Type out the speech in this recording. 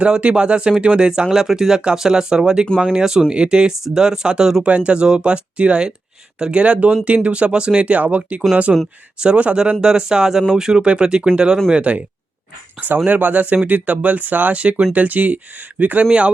भद्रावती बाजार समितीमध्ये चांगल्या प्रतीच्या कापसाला सर्वाधिक मागणी असून येथे दर 7,000 रुपयांच्या जवळपास स्थिर आहेत. तर गेल्या 2-3 दिवसापासून येथे आवक टिकून असून सर्वसाधारण दर 6,900 रुपये प्रति क्विंटलवर मिळत आहे. सावनेर बाजार समितीत तब्बल 600 क्विंटलची विक्रमी आवक.